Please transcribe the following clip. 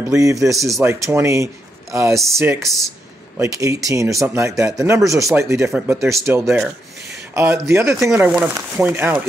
Believe this is like 26, like 18 or something like that. The numbers are slightly different, but they're still there. The other thing that I want to point out